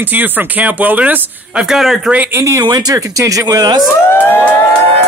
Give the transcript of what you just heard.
To you from Camp Wilderness. I've got our great Indian Winter contingent with us.